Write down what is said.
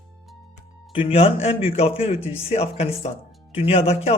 Dünyanın en büyük afyon üreticisi Afganistan. Dünyadaki